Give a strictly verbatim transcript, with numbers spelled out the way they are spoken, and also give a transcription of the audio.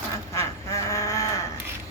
ฮ่าฮ่าฮ่า